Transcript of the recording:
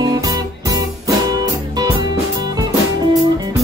(no speech)